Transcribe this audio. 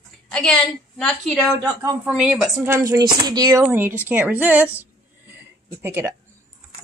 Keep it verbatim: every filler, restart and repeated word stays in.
Again, not keto, don't come for me, but sometimes when you see a deal and you just can't resist, you pick it up.